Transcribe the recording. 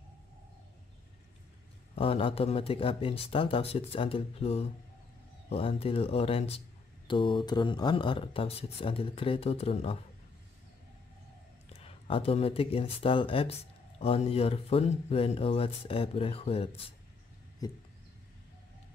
On automatic app install, tap switch until blue or until orange to turn on, or tap switch until gray to turn off. Automatic install apps on your phone when a WhatsApp requires it.